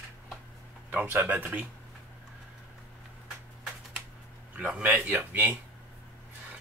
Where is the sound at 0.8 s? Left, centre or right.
Right.